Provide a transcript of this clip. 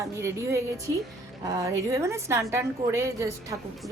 আমি রেডি হয়ে গেছি। রেডি হয়ে মানে স্নান টান করে জাস্ট ঠাকুর পুজো।